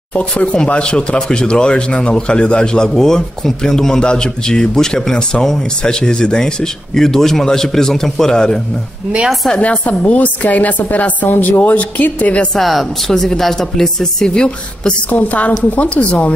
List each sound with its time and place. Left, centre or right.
0.2 s a man's voice: left
9.6 s a woman's voice: left
12.5 s a man's voice: centre
15.0 s a woman's voice: left